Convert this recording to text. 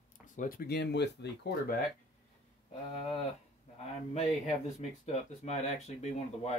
So let's begin with the quarterback. I may have this mixed up. This might actually be one of the wide